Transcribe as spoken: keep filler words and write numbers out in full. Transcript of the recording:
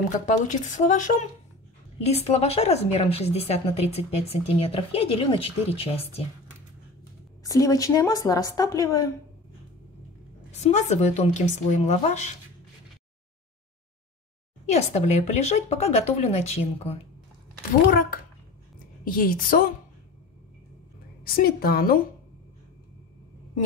Как получится с лавашом. Лист лаваша размером шестьдесят на тридцать пять сантиметров я делю на четыре части. Сливочное масло растапливаю, смазываю тонким слоем лаваш и оставляю полежать, пока готовлю начинку. Творог, яйцо, сметану,